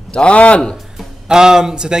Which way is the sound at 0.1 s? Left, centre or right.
Left.